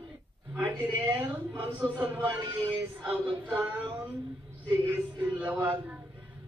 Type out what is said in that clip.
Martinel, Ma'am Susan Juan is out of town. She is in Laoag.